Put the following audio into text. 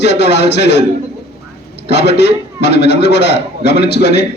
చేద్దాం ఆలోచన లేదు. కాబట్టి మనం మీరందరూ కూడా గమనించుకొని.